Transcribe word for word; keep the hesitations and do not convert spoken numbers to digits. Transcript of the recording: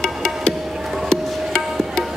(no speech)